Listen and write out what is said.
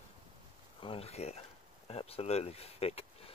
I mean, look at it, absolutely thick.